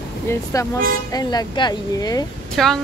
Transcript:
Y estamos en la calle.